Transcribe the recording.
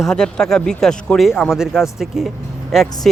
1000 টাকা বিকাশ করে আমাদের কাছ থেকে এক সেট।